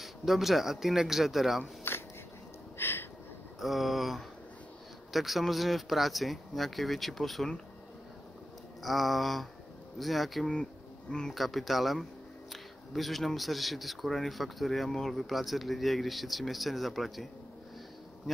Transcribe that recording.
Dobře, a ty negře teda. Tak samozřejmě v práci nějaký větší posun a s nějakým kapitálem, bys už nemusel řešit ty skurvené faktury a mohl vyplácet lidi, když ti 3 měsíce nezaplatí.